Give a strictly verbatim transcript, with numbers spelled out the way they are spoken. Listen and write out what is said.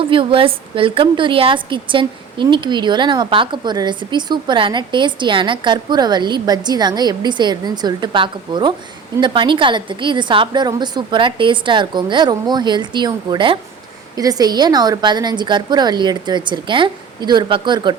Viewers, welcome to Riyas Kitchen. இன்றைக்கி வீடியோவில் நம்ம பார்க்க போகிற ரெசிபி சூப்பரான டேஸ்டியான கற்பூரவள்ளி பஜ்ஜி தாங்க. எப்படி செய்கிறதுன்னு சொல்லிட்டு பார்க்க போகிறோம். இந்த பனிக்காலத்துக்கு இது சாப்பிட ரொம்ப சூப்பராக டேஸ்ட்டாக இருக்குங்க, ரொம்பவும் ஹெல்த்தியும் கூட. இதை செய்ய நான் ஒரு பதினஞ்சு கற்பூரவள்ளி எடுத்து வச்சுருக்கேன். இது ஒரு பக்கம் இருக்கட்டும்.